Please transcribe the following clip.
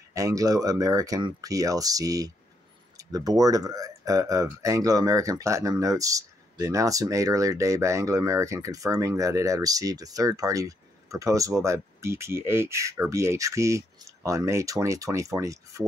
Anglo American PLC. The board of Anglo American Platinum notes the announcement made earlier today by Anglo American confirming that it had received a third-party proposal by BPH or BHP on May 20th, 2024.